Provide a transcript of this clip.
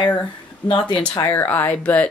Not the entire eye, but